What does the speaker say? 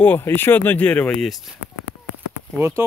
О, еще одно дерево есть. Вот.